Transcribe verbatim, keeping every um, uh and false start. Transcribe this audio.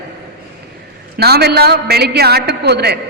ನಾವೆಲ್ಲ ಬೆಳಿಗ್ಗೆ ಆಟಕ್ಕೆ ಹೋದ್ರೆ.